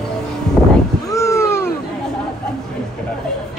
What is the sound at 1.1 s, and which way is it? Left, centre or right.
Cat, centre.